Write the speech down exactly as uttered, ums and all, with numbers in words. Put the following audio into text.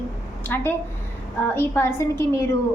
అంటే ఈ పర్సన్కి మీరు.